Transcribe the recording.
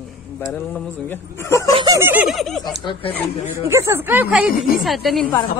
Viral wngna muchungya. Subscribe khai di. Hingke subscribe khai di sa tenin para.